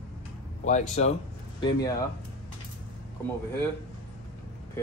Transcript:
Like so. Feel me out. Come over here.